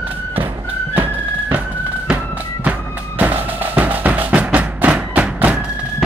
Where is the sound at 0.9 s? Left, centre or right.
Right.